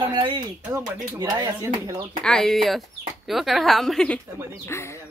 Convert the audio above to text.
Mira, Vivi. Eso es buenísimo. Mira, ella haciendo y se lo quita. Ay, Dios. Yo voy a quedar hambre. Es buenísimo.